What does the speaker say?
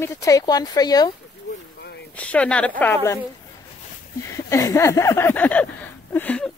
Me to take one for you? If you wouldn't mind. Sure, not a problem.